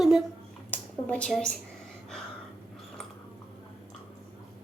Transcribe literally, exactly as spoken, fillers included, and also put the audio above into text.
Вибачаюсь.